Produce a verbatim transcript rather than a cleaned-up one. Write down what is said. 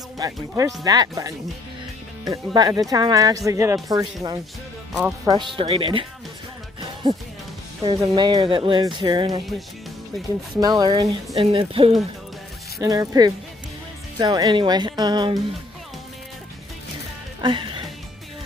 Button, push that button. By the time I actually get a person, I'm all frustrated. There's a mayor that lives here, and he, you can smell her in, in the poo, in her poop. So anyway, um, I,